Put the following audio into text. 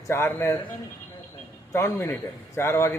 4:03, 4 વાગે.